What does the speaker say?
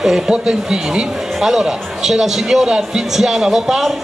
Potentini. Allora, c'è la signora Tiziana Lopardo.